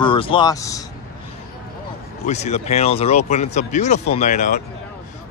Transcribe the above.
Brewers loss. We see the panels are open. It's a beautiful night out.